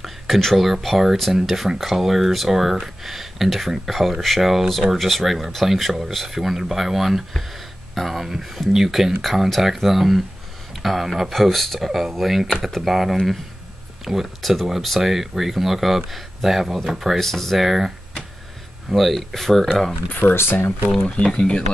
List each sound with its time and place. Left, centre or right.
0.6 s speech: centre
17.6 s speech: centre
20.1 s speech: left
21.0 s speech: left